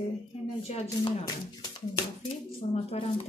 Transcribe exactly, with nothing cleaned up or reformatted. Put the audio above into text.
Energia generală. Cum va fi următoarea